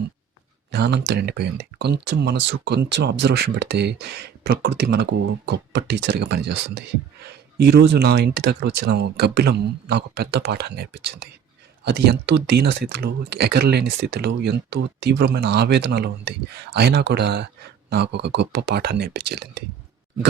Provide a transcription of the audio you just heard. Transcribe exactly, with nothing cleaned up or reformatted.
జ్ఞానంతో నిండిపోయింది. కొంచెం మనసు, కొంచెం అబ్జర్వేషన్ పెడితే ప్రకృతి మనకు గొప్ప టీచర్గా పనిచేస్తుంది. ఈరోజు నా ఇంటి దగ్గర వచ్చిన గబ్బిలం నాకు పెద్ద పాఠాన్ని నేర్పించింది. అది ఎంతో దీన స్థితిలో, ఎగరలేని స్థితిలో, ఎంతో తీవ్రమైన ఆవేదనలో ఉంది. అయినా కూడా నాకు ఒక గొప్ప పాఠాన్ని నేర్పించెళ్ళింది.